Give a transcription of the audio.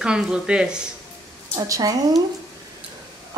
Comes with this. A chain?